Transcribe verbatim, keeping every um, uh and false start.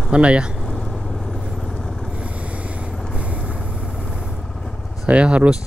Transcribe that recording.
Mana ya? Saya harus